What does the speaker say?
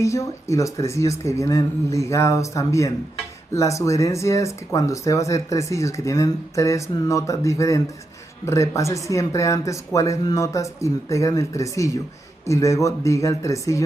Y los tresillos que vienen ligados también. La sugerencia es que cuando usted va a hacer tresillos que tienen tres notas diferentes, repase siempre antes cuáles notas integran el tresillo y luego diga el tresillo.